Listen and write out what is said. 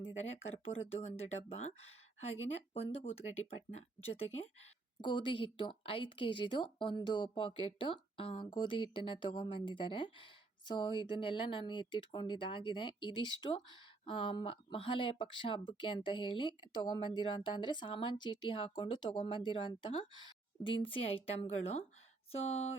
ಬಂದಿದ್ದಾರೆ. ಕರ್ಪೂರದ್ದು ಒಂದು ಡಬ್ಬ, ಹಾಗೆಯೇ ಒಂದು ಬೂತ್ಗಡ್ಡಿ ಪಟ್ಟಣ, ಜೊತೆಗೆ ಗೋಧಿ ಹಿಟ್ಟು 5 ಕೆಜಿದು ಒಂದು ಪಾಕೆಟ್ಟು ಗೋಧಿ ಹಿಟ್ಟನ್ನು ತೊಗೊಂಬಂದಿದ್ದಾರೆ. ಸೊ ಇದನ್ನೆಲ್ಲ ನಾನು ಎತ್ತಿಟ್ಕೊಂಡಿದ್ದಾಗಿದೆ. ಇದಿಷ್ಟು ಮಹಾಲಯ ಪಕ್ಷ ಹಬ್ಬಕ್ಕೆ ಅಂತ ಹೇಳಿ ತೊಗೊಂಬಂದಿರೋ ಅಂತ, ಅಂದರೆ ಸಾಮಾನು ಚೀಟಿ ಹಾಕ್ಕೊಂಡು ತೊಗೊಂಬಂದಿರೋ ಅಂತಹ ದಿನಸಿ ಐಟಮ್ಗಳು. ಸೊ.